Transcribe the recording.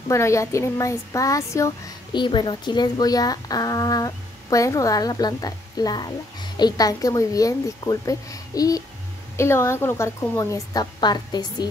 Bueno, ya tienen más espacio y bueno, aquí les voy a pueden rodar la planta, el tanque muy bien, disculpe, y lo van a colocar como en esta partecita.